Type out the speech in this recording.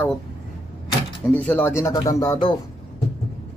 Out. Hindi siya lagi nakakandado.